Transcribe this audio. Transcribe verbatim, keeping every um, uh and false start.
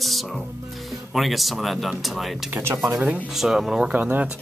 So I want to get some of that done tonight to catch up on everything. So I'm gonna work on that.